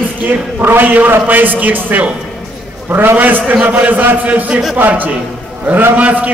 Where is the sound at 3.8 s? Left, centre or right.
Right.